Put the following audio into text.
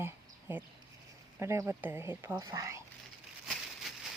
เห็ดบ่เด้อบ่เตอ เห็ดเพาะฝ้าย